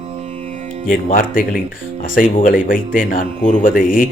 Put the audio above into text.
என் வார்த்தைகளின் அசைவுகளை வைத்தே நான் கூறுவதை.